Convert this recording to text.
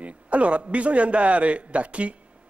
Allora, bisogna andare da chi